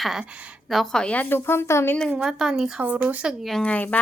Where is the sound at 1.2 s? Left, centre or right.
Left.